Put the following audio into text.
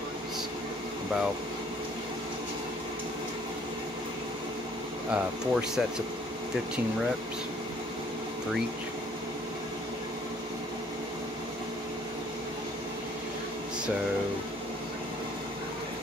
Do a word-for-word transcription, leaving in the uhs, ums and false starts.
About uh, four sets of fifteen reps for each. So.